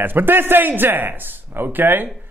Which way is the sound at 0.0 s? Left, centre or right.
Right.